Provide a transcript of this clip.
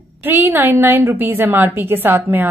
399 rupees MRP के साथ में।